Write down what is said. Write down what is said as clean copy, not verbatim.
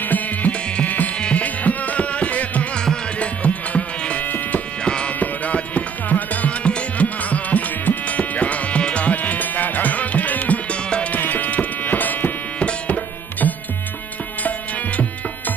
हमारे हमारे हमारे श्याम राधिका रानी हमारे, श्याम राधिका रानी हमारे।